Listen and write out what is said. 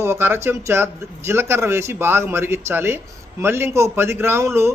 ఒక అర చెంచా జీలకర్ర వేసి బాగా మరిగించాలి. మళ్ళీ ఇంకో 10 గ్రాములు.